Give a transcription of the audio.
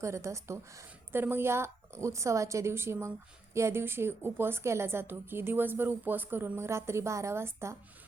करत असतो. तर मग या उत्सवाच्या दिवशी मग या दिवशी उपवास केला जातो की दिवसभर उपवास करून मग रात्री 12 वाजता.